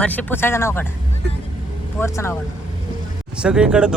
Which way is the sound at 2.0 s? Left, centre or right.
Centre.